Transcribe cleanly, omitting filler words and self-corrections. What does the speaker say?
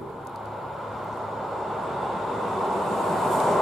(no speech)